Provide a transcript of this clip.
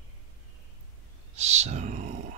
So,